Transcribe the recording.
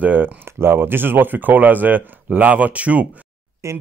The lava. This is what we call as a lava tube. In